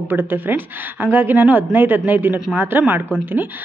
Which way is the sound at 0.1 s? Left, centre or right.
Right.